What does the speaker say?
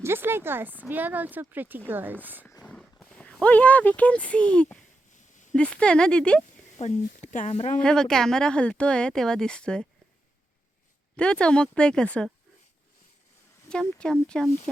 Just like us, we are also pretty girls. Oh yeah, we can see. दिसतंय ना दीदी? पण camera. हे बघ, कॅमेरा हलतोय तेव्हा दिसतोय. तेव्हा चमकतंय कसं, चम चम चम.